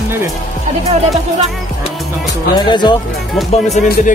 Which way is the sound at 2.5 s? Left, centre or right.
Centre.